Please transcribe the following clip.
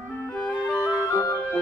(no speech)